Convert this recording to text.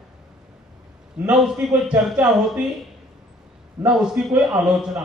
न उसकी कोई चर्चा होती, न उसकी कोई आलोचना।